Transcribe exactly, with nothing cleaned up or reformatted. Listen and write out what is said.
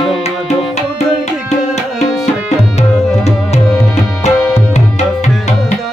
زما د خوږ زړګي کره شه کنه. بس.